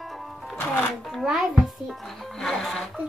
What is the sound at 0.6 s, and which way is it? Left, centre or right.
Shuffling cards, left.